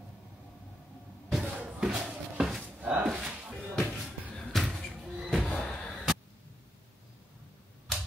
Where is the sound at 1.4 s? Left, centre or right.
Centre.